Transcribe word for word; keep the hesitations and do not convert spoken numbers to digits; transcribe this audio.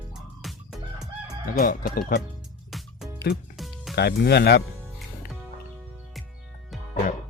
แล้วก็กระตุกครับ ตึ๊บกลายเป็นเงื่อนแล้วครับ ครับ